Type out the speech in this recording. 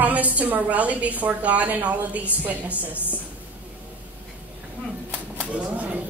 Promise to Morelli before God and all of these witnesses.